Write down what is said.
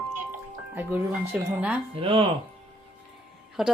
আর গরুর মাংসের ভুনা। হঠাৎ।